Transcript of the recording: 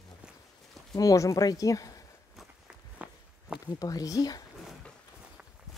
Можем пройти. Тут не по грязи.